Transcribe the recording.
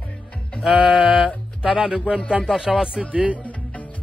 Tanani hinkwenu mi ta xava CD.